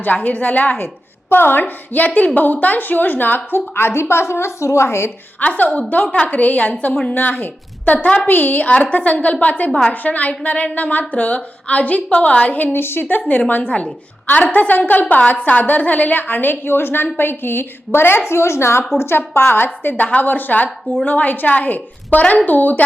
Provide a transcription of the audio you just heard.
जाहीर झाल्या आहेत. पण यातील बहुतांश योजना खूप आधीपासूनच सुरू आहेत, असं उद्धव ठाकरे यांचं म्हणणं आहे. तथापि अर्थसंकल्पाचे भाषण ऐकणाऱ्यांना मात्र अजित पवार हे निश्चितच निर्माण झाले. अर्थसंकल्पात सादर झालेल्या अनेक योजनांपैकी बऱ्याच योजना पुढच्या 5 ते 10 वर्षात पूर्ण व्हायच्या आहे, परंतु त्या